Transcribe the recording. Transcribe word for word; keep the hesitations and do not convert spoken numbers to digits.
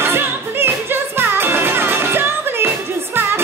Don't believe me, just watch. Don't believe me, just watch.